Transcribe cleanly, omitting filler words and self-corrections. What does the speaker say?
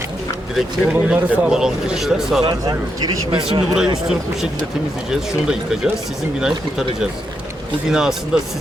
Direkleri, kolon kirişler sağlam. Biz şimdi burayı usturuplu bir şekilde temizleyeceğiz. Şunu da yıkacağız. Sizin binayı kurtaracağız. Bu bina aslında siz